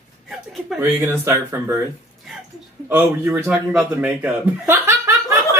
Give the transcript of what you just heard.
Were you gonna start from birth? Oh, you were talking about the makeup.